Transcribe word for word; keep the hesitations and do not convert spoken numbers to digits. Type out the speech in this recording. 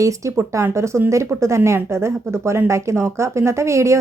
Tasty പുട്ടാണ് കേട്ടോ. ഒരു സുന്ദരി പുട്ട് തന്നെയാണ് കേട്ടോ അത്. അപ്പോൾ ഇതുപോലെ ഉണ്ടാക്കി നോക്കുക. അപ്പോൾ ഇന്നത്തെ വീഡിയോ.